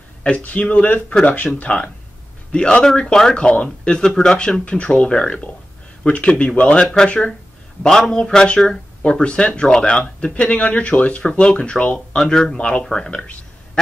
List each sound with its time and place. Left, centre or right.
0.4 s speech: left
2.5 s speech: centre
4.6 s speech: left